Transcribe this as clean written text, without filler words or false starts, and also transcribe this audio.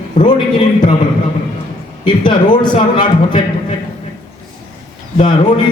Road engineering problem. If the roads are not perfect, the road.